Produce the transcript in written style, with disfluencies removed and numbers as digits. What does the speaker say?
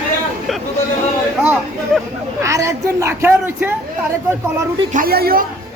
হ্যাঁ। আর একজন না খেয়ে রয়েছে, তারে কই কলা রুটি খাইয়াইও।